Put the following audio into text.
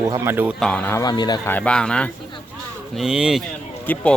ครับมาดูต่อนะครับว่ามีอะไรขายบ้างนะ นี่กิปโป